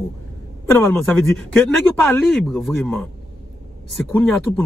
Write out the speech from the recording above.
Men nòmalman sa vle di ke nèg yo pa lib vreman. Se kounye a tout moun.